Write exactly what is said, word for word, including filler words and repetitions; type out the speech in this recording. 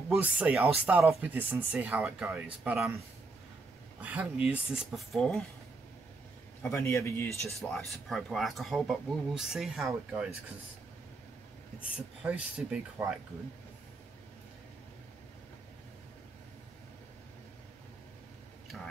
We'll see. I'll start off with this and see how it goes. But um, I haven't used this before. I've only ever used just like isopropyl alcohol, but we'll, we'll see how it goes because it's supposed to be quite good. Alright.